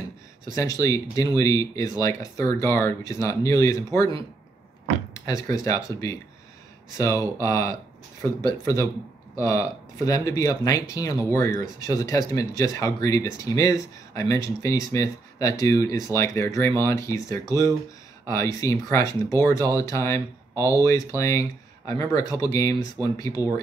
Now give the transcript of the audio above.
So essentially, Dinwiddie is like a third guard, which is not nearly as important as Kristaps would be. So for them to be up 19 on the Warriors shows a testament to just how gritty this team is. I mentioned Finney-Smith. That dude is like their Draymond. He's their glue. You see him crashing the boards all the time, always playing. I remember a couple games when people were